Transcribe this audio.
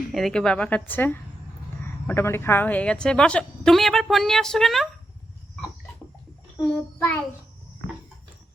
এদিকে বাবা খাচ্ছে, মোটামুটি খাওয়া হয়ে গেছে। বসো, তুমি আবার ফোন নিয়ে আসছো কেন? মোবাইল।